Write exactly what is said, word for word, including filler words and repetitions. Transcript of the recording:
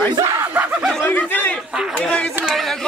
Iki cilik. Iki cilik.